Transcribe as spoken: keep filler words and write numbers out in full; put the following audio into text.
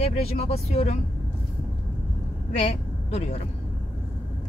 Debriyajıma basıyorum ve duruyorum.